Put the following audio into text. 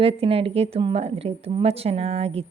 ಇವತ್ತಿನ ಅಡುಗೆ ತುಂಬ ಅಂದರೆ ತುಂಬ ಚೆನ್ನಾಗಿತ್ತು.